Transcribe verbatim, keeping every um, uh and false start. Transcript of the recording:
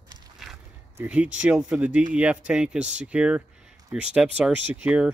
Your heat shield for the D E F tank is secure. Your steps are secure.